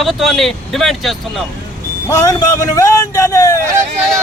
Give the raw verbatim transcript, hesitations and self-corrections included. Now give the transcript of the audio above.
ప్రభుత్వాన్ని డిమాండ్ చేస్తున్నాం. మోహన్ బాబును వెంటనే.